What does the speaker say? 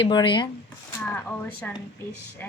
Flavor yan? Ocean fish.